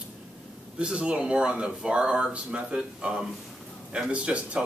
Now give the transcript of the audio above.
This is a little more on the varargs method, and this just